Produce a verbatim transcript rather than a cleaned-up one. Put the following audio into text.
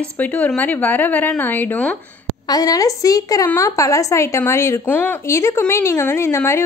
போயிட்டு ஒரு மாதிரி வர வரன்னு ஆகிடும். அதனால சீக்கிரமாக பழசாயிட்ட மாதிரி இருக்கும். இதுக்குமே நீங்கள் வந்து இந்த மாதிரி.